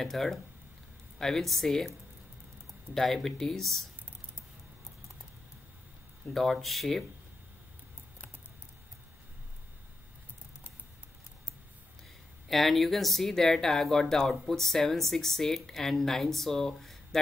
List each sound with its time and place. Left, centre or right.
0.0 s speech: centre
2.9 s speech: centre
6.3 s speech: centre
12.4 s speech: centre